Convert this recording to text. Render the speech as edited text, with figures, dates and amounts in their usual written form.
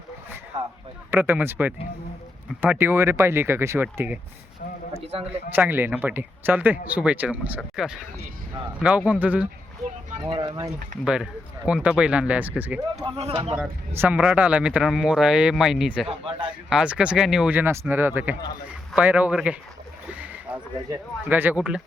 प्रथमच पळते. फाटी वगैरे पाहिली का, कशी वाटते काय? चांगली आहे ना फाटी? चालते, शुभेच्छा तुम्हाला सर. गाव कोणतं तुझं? बरं, कोणता बैल आणलाय आज, कसं काय? सम्राट आला मित्रांनो, मोराळे मायणीचा. आज कसं काय नियोजन असणार आहे आता? काय पायरा वगैरे काय? गजा कुठलं?